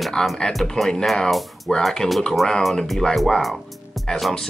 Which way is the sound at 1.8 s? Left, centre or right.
Centre.